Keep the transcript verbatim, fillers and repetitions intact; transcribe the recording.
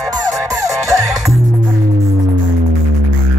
(no speech)